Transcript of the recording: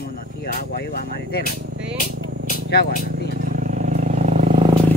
Nacía agua iba a Marisela. Sí. Agua nacía.